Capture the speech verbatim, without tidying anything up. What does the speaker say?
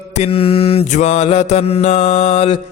ത്തിൻ ജ്വാല തന്നാൽ.